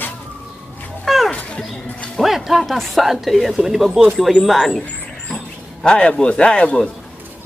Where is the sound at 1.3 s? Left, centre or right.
Left.